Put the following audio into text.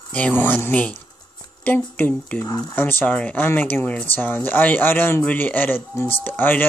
They want me. Dun, dun, dun. I'm sorry, I'm making weird sounds. I don't really edit and I